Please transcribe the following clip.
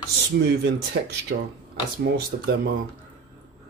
Smooth in texture, as most of them are.